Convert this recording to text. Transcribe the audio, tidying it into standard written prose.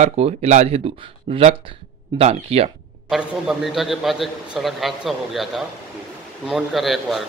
को इलाज हेतु रक्त दान किया। परसों बमीठा के पास एक सड़क हादसा हो गया था, मोनकर रैकवार।